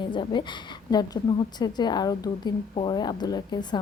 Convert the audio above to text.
যাবে, যার জন্য হচ্ছে যে আরও দুদিন পরে আবদুল্লাহকে।